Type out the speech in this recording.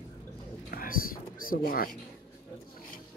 It's a lot.